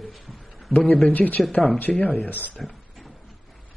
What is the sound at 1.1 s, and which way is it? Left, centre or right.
Speech, left.